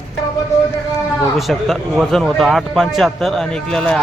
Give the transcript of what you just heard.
बघू शकता, वजन होतं 8.75 आणि इकलेला आहे.